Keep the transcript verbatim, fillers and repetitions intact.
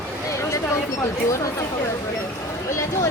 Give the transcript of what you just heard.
એટલે જ કહું છું તું જો તો ખબર પડે. ઓલા જો.